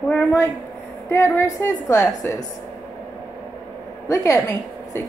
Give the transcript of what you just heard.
Where I'm like, Dad, where's his glasses? Look at me. Say,